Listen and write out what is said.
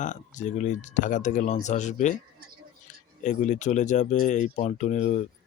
যেগুলি ঢাকা থেকে লঞ্চ আসবে, এগুলি চলে যাবে এই পন্টুনের।